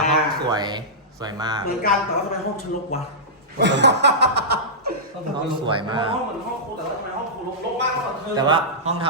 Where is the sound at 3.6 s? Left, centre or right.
Right.